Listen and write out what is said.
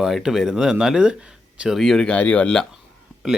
ആയിട്ട് വരുന്നത്. എന്നാലിത് ചെറിയൊരു കാര്യമല്ല, അല്ലേ?